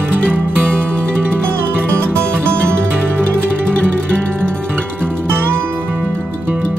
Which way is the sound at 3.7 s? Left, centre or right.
Left.